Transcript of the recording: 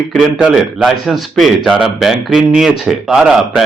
রেন্টালের licence পেয়ে যারা bank ঋণ নিয়েছে তারা প্রায়